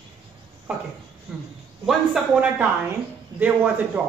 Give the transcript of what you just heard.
Okay. Once upon a time there was a dog.